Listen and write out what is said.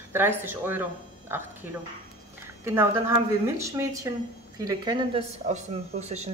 30 Euro, 8 Kilo. Genau, dann haben wir Milchmädchen. Viele kennen das aus dem russischen.